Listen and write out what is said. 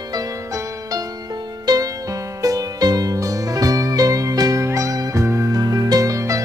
(no speech)